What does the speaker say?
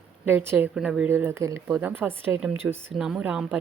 Late చేయకుండా వీడియోలోకి వెళ్ళిపోదాం. ఫస్ట్ ఐటమ్ చూస్తున్నాము, రామ్.